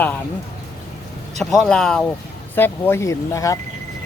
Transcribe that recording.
าน เฉพาะลาวแซบหัวหินนะครับ